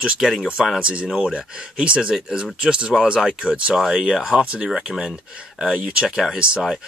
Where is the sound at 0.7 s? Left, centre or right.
Right.